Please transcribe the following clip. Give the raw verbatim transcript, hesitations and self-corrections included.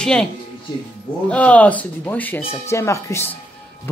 Chien. C'est du bon. Oh, c'est du bon chien, ça. Tiens, Marcus.